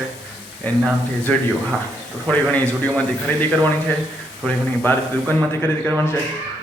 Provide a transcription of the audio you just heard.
એનું નામ છે ઝુડિયો. હા, તો થોડી ઘણી ઝુડિયોમાંથી ખરીદી કરવાની છે, થોડી ઘણી બહાર દુકાનમાંથી ખરીદી કરવાની છે.